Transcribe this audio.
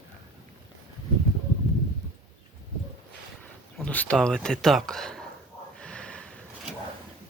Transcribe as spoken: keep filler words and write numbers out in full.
Буду ставити так.